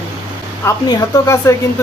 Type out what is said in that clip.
আপনি এত কাছে কিন্তু।